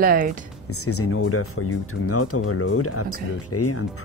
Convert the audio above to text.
This is in order for you to not overload, absolutely, and